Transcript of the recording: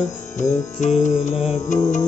मुखी लागू।